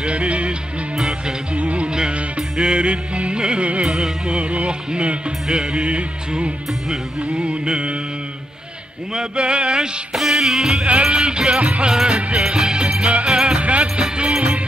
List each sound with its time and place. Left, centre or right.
0.0 s music: right
0.9 s music: centre
1.5 s music: right
1.9 s music: centre
9.4 s music: right
10.1 s music: centre
10.9 s music: right
12.1 s music: right
12.4 s music: centre